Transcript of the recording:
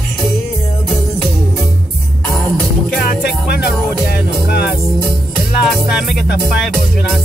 We can't take on the road here, you know, cause the last time I get a 500.